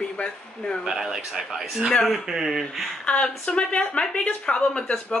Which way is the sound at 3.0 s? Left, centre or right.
Left.